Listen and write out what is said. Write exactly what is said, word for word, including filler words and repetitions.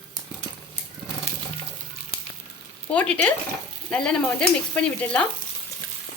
போட்டுட்டு நல்லா நம்ம வந்து மிக்ஸ் பண்ணி விட்டுடலாம்.